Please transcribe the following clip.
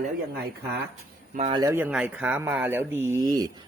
แล้วยังไงคะ มาแล้วยังไงคะ มาแล้วดี